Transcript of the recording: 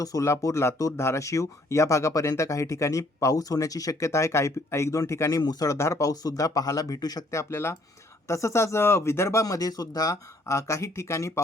सोलापूर, लातूर, धाराशिव या भागापर्यंत काही ठिकाणी पाऊस होण्याची शक्यता आहे. काही एक दोन ठिकाणी मुसळधार पाऊससुद्धा पाहायला भेटू शकते आपल्याला. तसंच आज विदर्भामध्ये सुद्धा काही ठिकाणी.